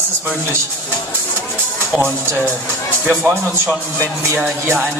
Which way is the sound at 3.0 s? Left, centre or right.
Centre.